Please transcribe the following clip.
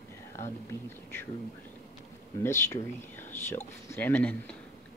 How to be the truth. Mystery, so feminine.